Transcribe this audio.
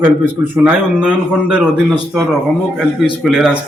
LP school Sonai উন্নয়ন খণ্ডের অধীনস্থ রহমুখ এলপি স্কুলের।